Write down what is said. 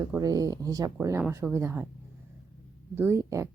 করে হিসাব করলে আমার সুবিধা হয়। 2 1।